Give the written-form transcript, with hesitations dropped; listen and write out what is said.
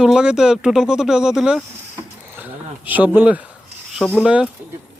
লাগাইতে টোটাল কত টাকা দিলে সব মিলে?